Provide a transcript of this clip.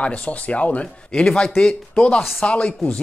Área social, né? Ele vai ter toda a sala e cozinha.